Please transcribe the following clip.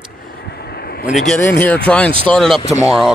When you get in here, try and start it up tomorrow,